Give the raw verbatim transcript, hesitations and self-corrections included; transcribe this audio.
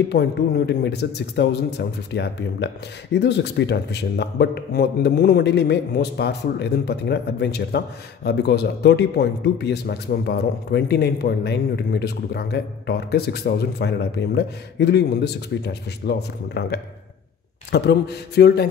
Point two newton meters at six thousand seven fifty ஆர்பிஎம்ல. இது six speed transmission தான். But இந்த மூணு வண்டியிலையுமே most powerful எதுன்னு பார்த்தீங்கன்னா அட்வென்ச்சர் தான். Because thirty point two P S maximum பவரும் twenty nine point nine newton meters கொடுக்குறாங்க torque six thousand five hundred ஆர்பிஎம்ல. இதுலேயும் வந்து சிக்ஸ் ஸ்பீட் டிரான்ஸ்மிஷனில் ஆஃபர் பண்ணுறாங்க. அப்புறம் ஃபியூல் டேங்க்.